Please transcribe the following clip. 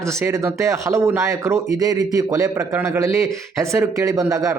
ಸೇರಿದಂತೆ ಹಲವು ನಾಯಕರು ಇದೇ ರೀತಿ ಕೊಲೆ ಪ್ರಕರಣಗಳಲ್ಲಿ ಹೆಸರು ಕೇಳಿ ಬಂದಾಗ.